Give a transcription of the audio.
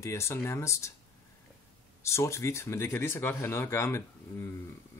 Det er så nærmest sort-hvidt, men det kan lige så godt have noget at gøre med.